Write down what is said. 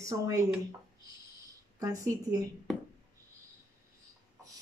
Somewhere here. You can see it here.